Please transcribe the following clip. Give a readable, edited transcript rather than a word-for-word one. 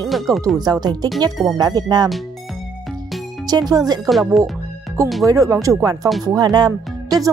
Những cầu thủ giàu thành tích nhất của bóng đá Việt Nam. Trên phương diện câu lạc bộ, cùng với đội bóng chủ quản Phong Phú Hà Nam, Tuyết Dung.